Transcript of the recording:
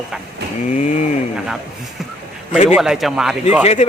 กัน อืม นะครับ ไม่รู้อะไรจะมาถึงก่อน มีเคสที่